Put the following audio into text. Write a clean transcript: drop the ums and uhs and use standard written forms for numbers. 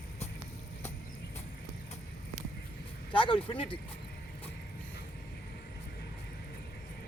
சாக்கு அப்படி பின்னிட்டு.